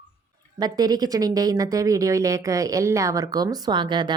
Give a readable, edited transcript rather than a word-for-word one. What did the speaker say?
ബത്തേരി കിച്ചണിന്റെ ഇന്നത്തെ വീഡിയോയിലേക്ക് എല്ലാവർക്കും സ്വാഗതം.